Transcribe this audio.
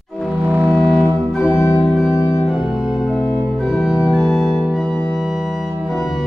(no speech)